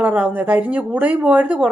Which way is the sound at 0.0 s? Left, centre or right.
Centre.